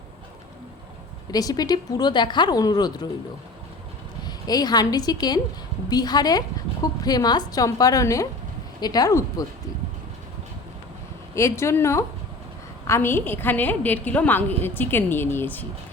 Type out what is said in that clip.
রেসিপিটি পুরো দেখার অনুরোধ রইল। এই হান্ডি চিকেন বিহারের খুব ফেমাস চম্পারনের এটার উৎপত্তি। এর জন্য আমি এখানে 1.5 কিলো চিকেন নিয়ে নিয়েছি।